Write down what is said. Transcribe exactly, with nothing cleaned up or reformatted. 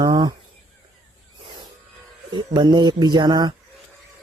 બંને એકબીજાના.